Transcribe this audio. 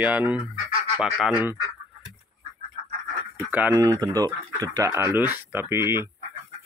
Pakan bukan bentuk dedak halus, tapi.